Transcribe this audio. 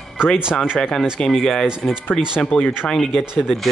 Great soundtrack on this game, you guys, and it's pretty simple. You're trying to get to the